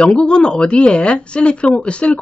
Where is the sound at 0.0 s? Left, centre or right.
Centre.